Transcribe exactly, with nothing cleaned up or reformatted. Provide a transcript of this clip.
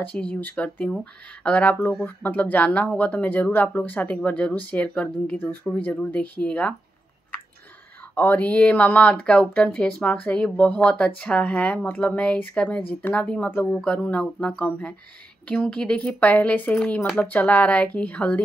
चीज़ use करती हूँ। अगर आप लोगों को मतलब जानना होगा तो मैं ज़रूर आप लोगों के साथ एक बार ज़रूर शेयर कर दूँगी, तो उसको भी ज़रूर देखिएगा। और ये मामा अर्थ का उपटन फेस मास्क है, ये बहुत अच्छा है। मतलब मैं इसका मैं जितना भी मतलब वो करूँ ना उतना कम है, क्योंकि देखिए पहले से ही मतलब चला आ रहा है कि हल्दी।